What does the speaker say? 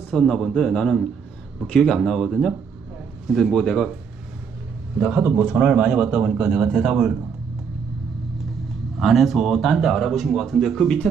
본데 나는 뭐 기억이 안 나거든요. 근데 뭐 내가 하도 뭐 전화를 많이 받다 보니까 내가 대답을 안 해서 딴 데 알아보신 것 같은데 그 밑에.